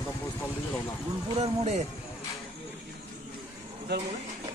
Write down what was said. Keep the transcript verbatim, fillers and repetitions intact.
গন্তব্যস্থল দিকে রওনা। গুলপুরের মোড়ে।